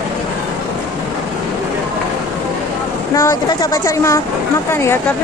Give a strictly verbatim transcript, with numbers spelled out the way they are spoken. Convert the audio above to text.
Nah, kita coba cari ma- makan ya, tapi.